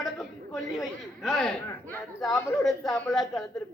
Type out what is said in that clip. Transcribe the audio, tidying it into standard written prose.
உடம்புக்கு கொல்லி வை. நான் சாம்பலோட சாம்பலா கலந்துருப்பேன்.